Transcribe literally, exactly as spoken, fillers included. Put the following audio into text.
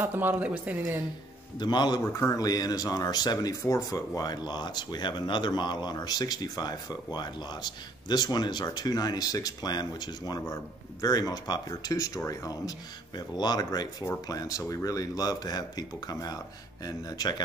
The model that we're standing in. The model that we're currently in is on our seventy-four foot wide lots. We have another model on our sixty-five foot wide lots. This one is our two ninety-six plan, which is one of our very most popular two-story homes. We have a lot of great floor plans, so we really love to have people come out and uh, check out.